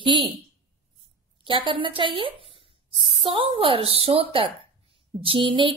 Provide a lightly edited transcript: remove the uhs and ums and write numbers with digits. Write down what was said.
ही क्या करना चाहिए? 100 वर्षों तक जीने।